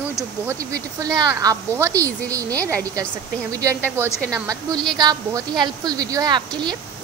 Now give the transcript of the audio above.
हूँ जो बहुत ही ब्यूटीफुल है और आप बहुत ही इजीली इन्हें रेडी कर सकते हैं। वीडियो एंड तक वॉच करना मत भूलिएगा, बहुत ही हेल्पफुल वीडियो है आपके लिए।